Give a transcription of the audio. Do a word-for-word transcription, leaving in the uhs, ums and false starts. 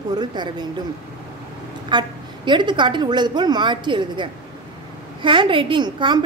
பொருள் தர வேண்டும். அட் எடுத்துக்காட்டில் உள்ளது போல் மாற்றி எழுதுக. Hand writing.